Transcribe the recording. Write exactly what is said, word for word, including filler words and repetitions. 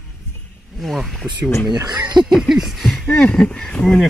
О, укусила меня. У меня.